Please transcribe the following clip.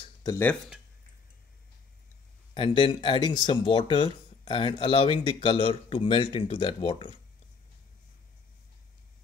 The left, and then adding some water and allowing the color to melt into that water.